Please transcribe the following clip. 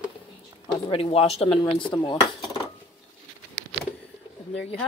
I've already washed them and rinsed them off. And there you have